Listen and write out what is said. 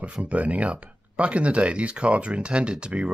From burning up. Back in the day, these cards were intended to be